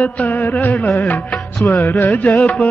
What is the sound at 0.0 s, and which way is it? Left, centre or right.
Music, left.